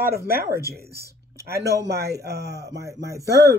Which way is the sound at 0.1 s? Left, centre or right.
Right.